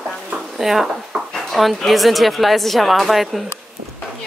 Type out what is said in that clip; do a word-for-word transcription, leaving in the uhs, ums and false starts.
Ja. Und wir sind hier fleißig am Arbeiten.